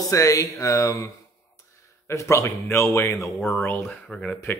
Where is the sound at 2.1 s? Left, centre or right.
Left.